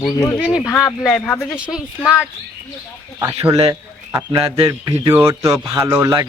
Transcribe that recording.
বুঝিনি, ভাবলে ভাবে যে সেই স্মার্ট। আসলে আপনাদের ভিডিও তো ভালো লাগে।